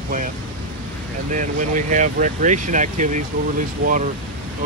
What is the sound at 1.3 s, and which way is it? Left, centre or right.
Speech, right.